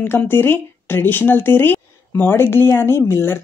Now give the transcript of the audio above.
Income theory, traditional theory, Modigliani Miller.